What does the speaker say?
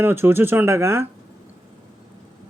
చూచుచుండగా.